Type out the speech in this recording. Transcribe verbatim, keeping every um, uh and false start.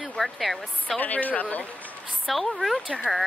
Who worked there was so rude. So rude to her.